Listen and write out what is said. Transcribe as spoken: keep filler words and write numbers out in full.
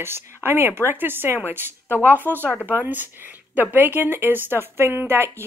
I made a breakfast sandwich. The waffles are the buns. The bacon is the thing that you